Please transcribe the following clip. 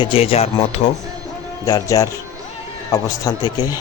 যে যার মতো, যার যার অবস্থান থেকে।